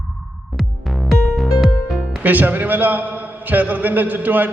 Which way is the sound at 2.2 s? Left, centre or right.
Right.